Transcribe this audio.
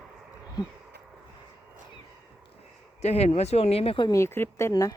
จะเห็นว่าช่วงนี้ไม่ค่อยมีคลิปเต้นนะ